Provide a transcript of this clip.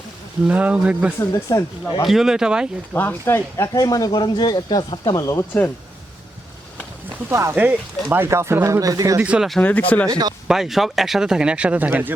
আল্লাহু আকবার। দেখছেন? কি হলো এটা ভাই? বাঘটাই একাই মনে করেন যে একটা ঝাটকা মারলো, বুঝছেন? এই ভাই কাউসার ভাই, এদিক চলে আসেন, এদিক চলে আসেন ভাই, সব একসাথে থাকেন, একসাথে থাকেন।